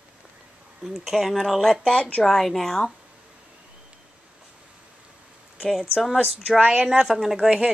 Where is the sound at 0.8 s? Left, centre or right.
Centre.